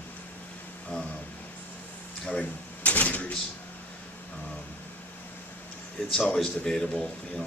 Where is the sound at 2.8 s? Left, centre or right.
Left.